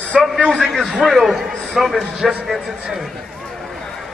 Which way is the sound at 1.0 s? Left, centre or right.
Centre.